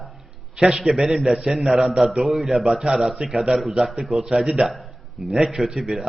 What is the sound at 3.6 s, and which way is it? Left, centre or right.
A man's voice, centre.